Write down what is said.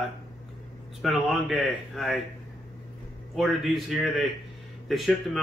It's been a long day. I ordered these here. They shipped them